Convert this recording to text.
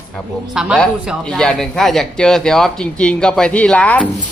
ครับผม สามารถดูเสี่ยออฟได้ อีกอย่างหนึ่งถ้าอยากเจอเสี่ยออฟจริง ๆ ก็ไปที่ร้าน